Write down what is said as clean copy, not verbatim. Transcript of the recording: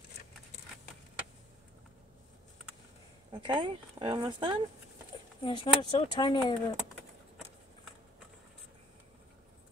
Okay, we almost done? It's not so tiny, but.